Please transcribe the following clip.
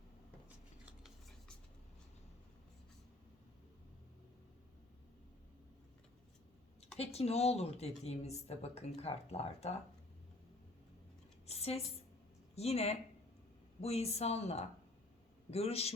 Peki ne olur dediğimizde bakın kartlarda siz yine bu insanla görüşme.